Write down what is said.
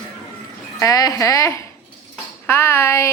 Hi.